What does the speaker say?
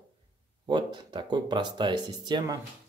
Вот такая простая система.